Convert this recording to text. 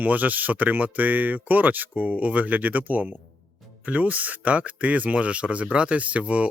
Можеш отримати корочку у вигляді диплому. Плюс так ти зможеш розібратись в